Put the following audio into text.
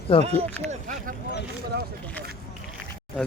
Okay.